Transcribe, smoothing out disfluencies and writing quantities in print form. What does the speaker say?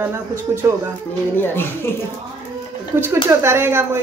गाना कुछ कुछ होगा, नींद नहीं आनी, कुछ कुछ होता रहेगा।